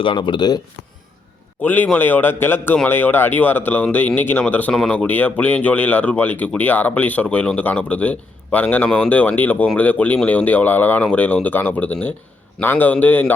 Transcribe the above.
காணப்படுது. கொல்லிமலையோட கிழக்கு மலையோட அடிவாரத்தில் வந்து இன்றைக்கி நம்ம தரிசனம் பண்ணக்கூடிய புளியஞ்சோலையில் அருள் பாலிக்கக்கூடிய அரப்பளீஸ்வரர் கோயில் வந்து காணப்படுது. பாருங்கள், நம்ம வந்து வண்டியில் போகும்பொழுது கொல்லிமலை வந்து எவ்வளோ அழகான முறையில் வந்து காணப்படுதுன்னு. நாங்கள் வந்து இந்த